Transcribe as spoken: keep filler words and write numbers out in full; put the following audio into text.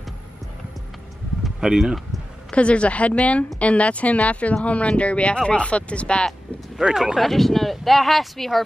How do you know? Because there's a headband, and that's him after the home run derby, after Oh, wow. he flipped his bat. Very cool. I just noticed that has to be Harper.